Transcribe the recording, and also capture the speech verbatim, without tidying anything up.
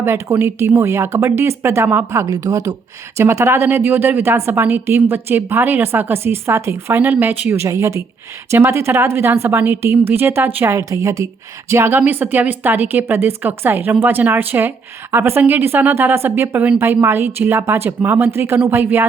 બેઠકોની ટીમોએ આ કબડ્ડી સ્પર્ધામાં ભાગ લીધો હતો, જેમાં થરાદ અને દિયોદર વિધાનસભાની ટીમ વચ્ચે ભારે રસાકસી સાથે ફાઇનલ મેચ યોજાઈ હતી, જેમાંથી થરાદ વિધાનસભાની ટીમ વિજેતા જાહેર થઈ હતી, જે આગામી સત્યાવીસ તારીખે પ્રદેશ કક્ષાએ રમવા જનાર છે. આ પ્રસંગે ડીસાના ધારાસભ્ય પ્રવીણભાઈ માળી, જિલ્લા ભાજપ મહામંત્રી કનુભાઈ વ્યાસ.